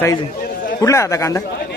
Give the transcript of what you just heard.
Size आहे. कुठला आहे आता कांदा?